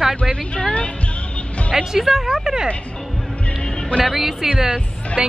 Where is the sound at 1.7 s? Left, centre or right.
Centre.